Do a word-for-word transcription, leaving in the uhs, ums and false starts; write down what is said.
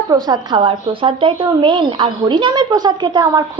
প্রসাদ খাওয়ার। প্রসাদটাই তো মেন, আর হরিনামের প্রসাদ খেতে আমার খুব।